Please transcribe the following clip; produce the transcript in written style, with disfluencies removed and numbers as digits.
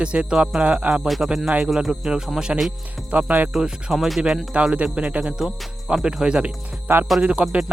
তো আপনারা ভয় পাবেন না, এগুলো লুট নিলেও সমস্যা নেই। তো আপনারা একটু সময় দিবেন, তাহলে দেখবেন এটা কিন্তু কমপ্লিট হয়ে যাবে। তারপরে যদি কমপ্লিট